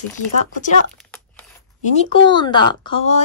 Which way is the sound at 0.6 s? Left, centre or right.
Left.